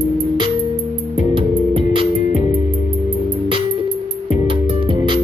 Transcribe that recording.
(no speech)